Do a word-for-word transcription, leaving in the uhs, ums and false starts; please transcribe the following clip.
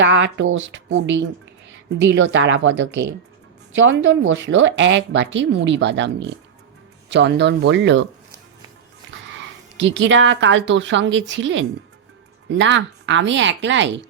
চা, toast, pudding দিল তারাপদকে। চন্দন বসলো এক বাটি মুড়ি বাদাম নিয়ে। চন্দন বলল, কিকিরা কাল তোর সঙ্গে ছিলেন? না, আমি একলাই।